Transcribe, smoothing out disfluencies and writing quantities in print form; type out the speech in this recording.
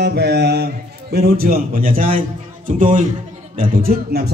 Về bên hôn trường của nhà trai chúng tôi để tổ chức làm.